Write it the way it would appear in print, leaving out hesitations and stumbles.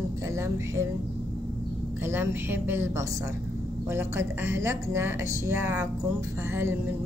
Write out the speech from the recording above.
كلمح بالبصر. ولقد أهلكنا أشياعكم فهل من.